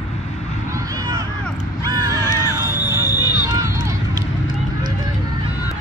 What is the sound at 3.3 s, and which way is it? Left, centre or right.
Run, centre.